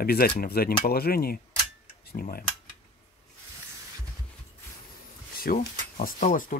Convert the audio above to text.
Обязательно в заднем положении снимаем. Все, осталось только.